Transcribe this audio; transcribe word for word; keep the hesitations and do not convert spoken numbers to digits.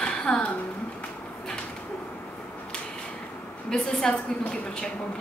Hmm. Besoj se askujt nuk i pëlqen.